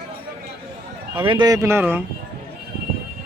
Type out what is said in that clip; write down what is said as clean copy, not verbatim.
అవేంత చెప్పినారు?